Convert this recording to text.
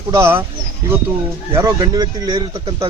ಕೂಡ ಇವತ್ತು ಯಾರೋ ಗಣ್ಯ ವ್ಯಕ್ತಿಗಳು ಏರಿರ್ತಕ್ಕಂಥ.